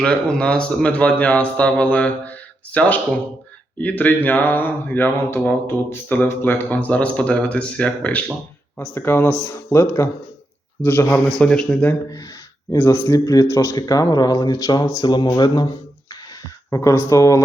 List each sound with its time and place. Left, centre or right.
0.0 s speech: centre
6.7 s speech: centre
9.0 s speech: left
11.3 s speech: centre
12.7 s speech: left
13.1 s speech: left
13.5 s speech: left
13.7 s speech: left
15.0 s speech: left
16.6 s a man's voice: left